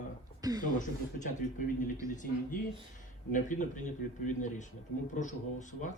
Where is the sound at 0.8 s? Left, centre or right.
Left.